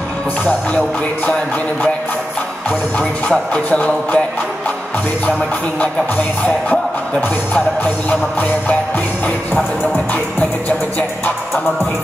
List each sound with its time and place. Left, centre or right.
3.0 s music: centre
5.8 s music: left